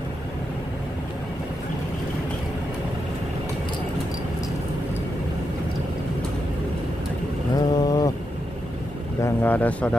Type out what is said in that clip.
Oh, udah nggak ada saudara.